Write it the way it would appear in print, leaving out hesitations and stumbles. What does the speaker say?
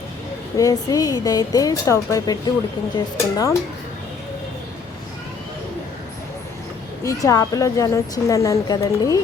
వేసి ఇదైతే స్టవ్ పై పెట్టి ఉడికించేసుకుందాం. ఈ చేపలో జన వచ్చింది అన్నాను కదండి.